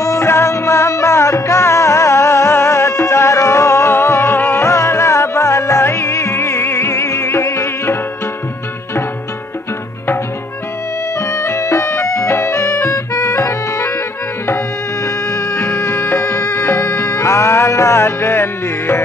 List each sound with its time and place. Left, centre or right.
0.0 s music: left
11.1 s music: left
15.0 s music: left